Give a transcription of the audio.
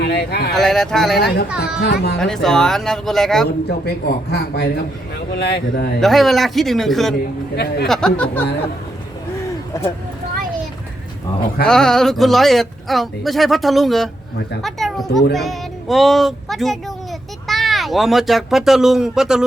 อะไรท่า อะไรนะท่าอะไรนะ ครับตักข้ามมา อันนี้สอนนามสกุลอะไรครับ โดนเจ้าเป๊กออกข้างไปนะครับ นามสกุลอะไร จะได้ เดี๋ยวให้เวลาคิดอีกหนึ่งคืน จะได้พุ่งออกมานะครับ ร้อยเอ็ด อ๋อออกข้าง คุณร้อยเอ็ดอ้าวไม่ใช่พัทลุงเหรอ มาจาก พัทลุง ประตูนะครับ เป็น โอ้อยู่ พัทลุงอยู่ที่ใต้ อ๋อมาจากพัทลุงพัทลุง